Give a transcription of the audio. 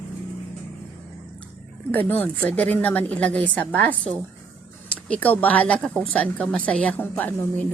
Ganun. Pwede rin naman ilagay sa baso. Ikaw bahala ka kung saan ka masaya, kung paano.